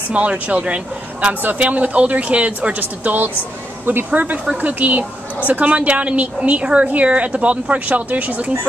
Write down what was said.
Smaller children. So a family with older kids or just adults would be perfect for Cookie. So come on down and meet her here at the Baldwin Park Shelter. She's looking for